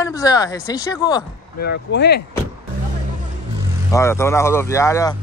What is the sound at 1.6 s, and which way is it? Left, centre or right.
Speech, left.